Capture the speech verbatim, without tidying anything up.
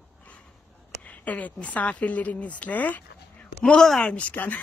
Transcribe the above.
Evet, misafirlerimizle mola vermişken.